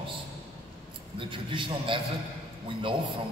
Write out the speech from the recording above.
The traditional method we know from